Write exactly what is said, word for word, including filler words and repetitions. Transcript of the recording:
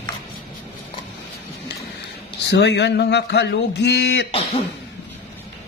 So, yun mga kalugit.